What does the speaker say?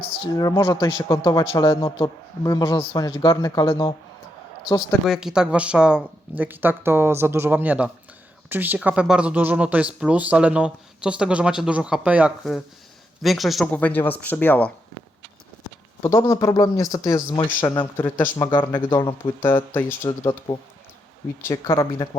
Można tutaj się kątować, ale no to można zasłaniać garnek, ale no co z tego, jak i tak to za dużo wam nie da. Oczywiście HP bardzo dużo, no to jest plus, ale no co z tego, że macie dużo HP, jak większość czołgów będzie was przebijała. Podobny problem niestety jest z Mojszenem, który też ma garnek, dolną płytę, tutaj jeszcze w dodatku widzicie, karabinek.